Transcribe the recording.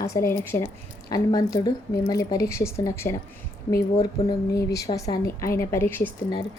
అసలైన క్షణం. హనుమంతుడు మిమ్మల్ని పరీక్షిస్తున్న క్షణం. మీ ఓర్పును, మీ విశ్వాసాన్ని ఆయన పరీక్షిస్తున్నారు.